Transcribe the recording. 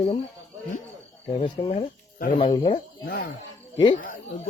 কেন হ্যাঁ মানুষ না কি?